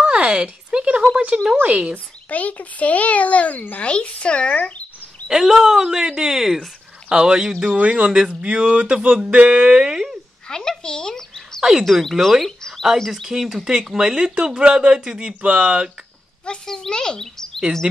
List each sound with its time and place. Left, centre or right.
0.0 s speech: right
2.2 s speech: left
5.3 s speech: centre
7.2 s speech: centre
9.8 s speech: centre
10.5 s speech: centre
11.8 s speech: centre
13.7 s speech: centre
16.6 s speech: centre